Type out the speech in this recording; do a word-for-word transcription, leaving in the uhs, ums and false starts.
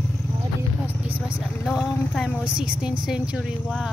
Oh, this was, this was a long time ago, sixteenth century. Wow.